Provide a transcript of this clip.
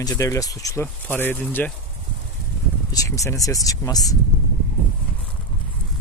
Devlet suçlu. Para edince hiç kimsenin sesi çıkmaz.